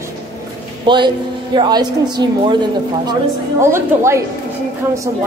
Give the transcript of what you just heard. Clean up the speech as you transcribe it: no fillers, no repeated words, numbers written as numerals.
But your eyes can see more than the flashlight. Honestly, oh, look, the light. You see kind of some light.